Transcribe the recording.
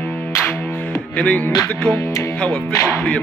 It ain't mythical how I physically.